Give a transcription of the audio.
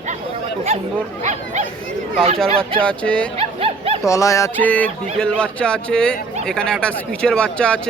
খুব সুন্দর কালচার বাচ্চা আছে, তলায় আছে বিগেল বাচ্চা আছে, এখানে একটা স্পিচের বাচ্চা আছে।